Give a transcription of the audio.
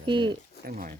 พี่ จังหน่อย